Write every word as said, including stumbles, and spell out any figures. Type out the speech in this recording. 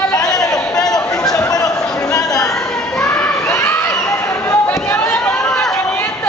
¡Jálale los pelos, pinche güera oxigenada!